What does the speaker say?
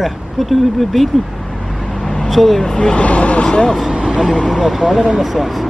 But they would be beaten. So they refused to go in their cells, and they would go to the toilet in the cells.